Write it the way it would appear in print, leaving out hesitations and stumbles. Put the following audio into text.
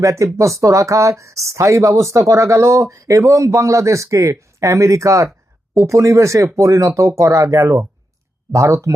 ব্যতিব্যস্ত রাখার স্থায়ী ব্যবস্থা করা গেল এবং বাংলাদেশকে আমেরিকার উপনিবেশে পরিণত করা গেল। ভারত।